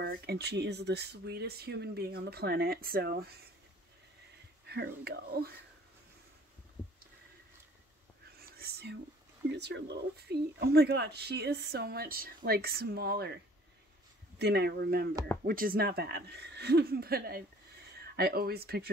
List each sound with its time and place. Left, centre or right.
0.0 s speech: right
4.6 s speech: right
8.4 s whispering: right
9.5 s speech: right
14.4 s speech: right